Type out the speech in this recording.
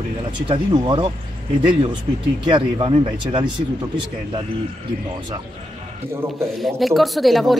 Della città di Nuoro e degli ospiti che arrivano invece dall'Istituto Pischedda di Bosa. Nel corso dei lavori